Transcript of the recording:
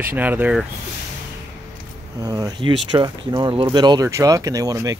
Out of their used truck, you know, or a little bit older truck, and they want to make